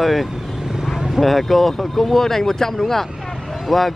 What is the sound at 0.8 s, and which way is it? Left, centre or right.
Vehicle, centre.